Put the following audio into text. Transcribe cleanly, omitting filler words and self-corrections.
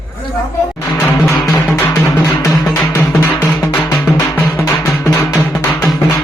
(no speech)